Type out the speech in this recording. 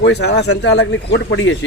કોઈ સારા સંચાલકની ખોટ પડી હશે.